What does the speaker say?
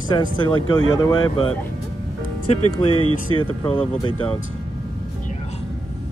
Sense to like go the other way, but typically you'd see at the pro level they don't. Yeah.